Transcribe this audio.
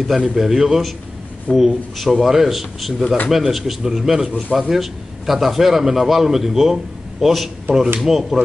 Ήταν η περίοδος που σοβαρές, συντεταγμένες και συντονισμένες προσπάθειες καταφέραμε να βάλουμε την Κω ως προορισμό.